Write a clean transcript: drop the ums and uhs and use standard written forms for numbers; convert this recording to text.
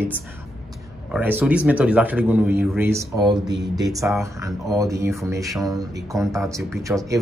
All right, so this method is actually going to erase all the data and all the information, the contacts, your pictures,